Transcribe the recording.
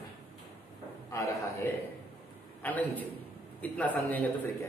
आ रहा है, आना ही चाहिए, इतना आसान नहीं आएगा तो फिर क्या।